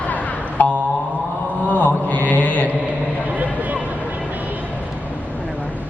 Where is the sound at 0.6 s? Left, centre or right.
Left.